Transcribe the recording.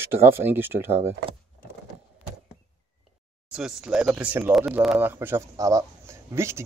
Straff eingestellt habe. So ist leider ein bisschen laut in der Nachbarschaft, aber wichtig.